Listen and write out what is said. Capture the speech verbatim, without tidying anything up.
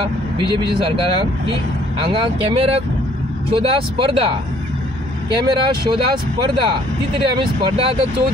बीजेपीच्या सरकाराक की हांगा कॅमेरा शोधा स्पर्धा, कॅमेरा शोधा स्पर्धा, ती तरी आमी स्पर्धा आतां चवथ.